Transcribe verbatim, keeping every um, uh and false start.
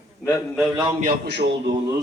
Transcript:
Mevlam yapmış olduğunuz.